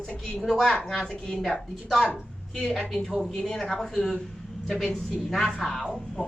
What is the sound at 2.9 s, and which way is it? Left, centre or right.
A woman's voice, centre.